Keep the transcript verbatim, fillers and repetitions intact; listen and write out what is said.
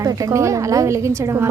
పెట్టుకోవాలి. అలా వెలిగించడం.